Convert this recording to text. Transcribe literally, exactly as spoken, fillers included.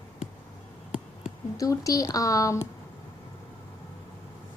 দুটি আম।